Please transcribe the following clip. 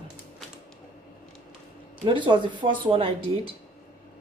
You know, this was the first one I did.